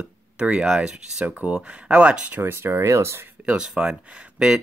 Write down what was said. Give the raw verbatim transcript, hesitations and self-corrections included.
Three eyes, which is so cool. I watched Toy Story. It was it was fun. But.